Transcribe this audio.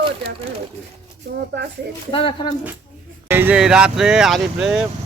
এই যে রাত্রে আরিফ রে।